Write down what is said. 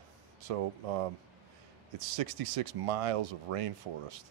So it's 66 miles of rainforest.